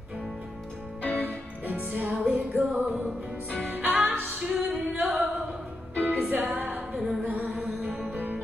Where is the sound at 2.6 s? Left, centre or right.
Right.